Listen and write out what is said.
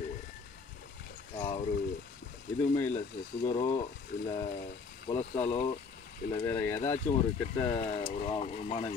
ஒரு எதுவுமே இல்லை. சுகரோ இல்லை கொலஸ்ட்ராலோ இல்லை வேறு ஏதாச்சும் ஒரு கெட்ட ஒரு மாணவி.